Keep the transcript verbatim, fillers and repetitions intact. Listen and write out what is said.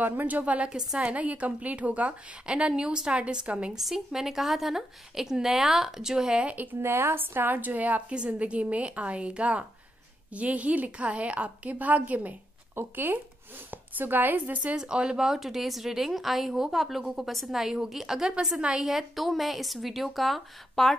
Government job वाला किस्सा है ना, ये कंप्लीट होगा and a new start is coming. See, मैंने कहा था ना, एक नया जो है, एक नया स्टार्ट जो है आपकी जिंदगी में आएगा, ये ही लिखा है आपके भाग्य में। Okay, so guys, this is all about today's reading. I hope आप लोगों को पसंद आई होगी। अगर पसंद आई है तो मैं इस वीडियो का पार्ट।